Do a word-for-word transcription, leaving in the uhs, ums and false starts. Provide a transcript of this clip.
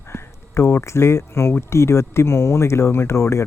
Total നൂറ്റി ഇരുപത്തി മൂന്ന് കിലോമീറ്റർ ഓടി.